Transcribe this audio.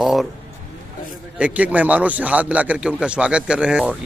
और एक एक मेहमानों से हाथ मिला करके उनका स्वागत कर रहे हैं। और।